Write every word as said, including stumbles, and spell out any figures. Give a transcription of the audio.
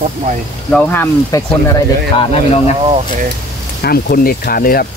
สดใหม่ เราห้ามไปคนอะไรเด็ดขาดนะพี่น้องนะ โอเค ห้ามคนเด็ดขาดเลยครับ